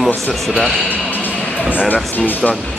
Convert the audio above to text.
More sets of that, and that's me done.